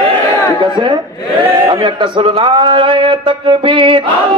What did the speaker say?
ঠিক আছে, আমি একটা শোনো, নারায়ে তাকবীর।